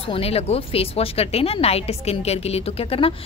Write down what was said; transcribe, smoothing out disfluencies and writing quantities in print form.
सोने लगो, face wash करते हैं ना night skin care के लिए, तो क्या करना,